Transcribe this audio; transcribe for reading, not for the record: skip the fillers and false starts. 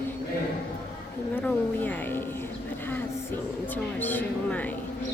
ปีมะโรงงูใหญ่ พระธาตุสิงห์จังหวัดเชียงใหม่